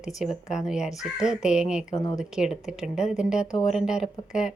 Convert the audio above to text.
വെക്കാമെന്ന് വിചാരിച്ചിട്ട് തേങ്ങയൊക്കെ ഒന്ന് ഒതുക്കിയെടുത്തിട്ടുണ്ട്. ഇതിന്റെ തോരന്റെ അരപ്പൊക്കെ.